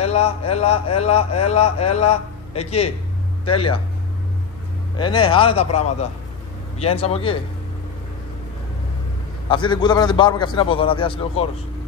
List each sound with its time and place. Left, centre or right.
0.0 s a man's voice: centre
4.9 s a man's voice: centre
9.5 s a man's voice: centre